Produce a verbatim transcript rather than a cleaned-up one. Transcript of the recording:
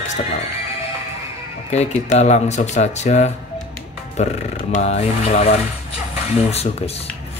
Eksternal. Oke, kita langsung saja bermain melawan musuh guys.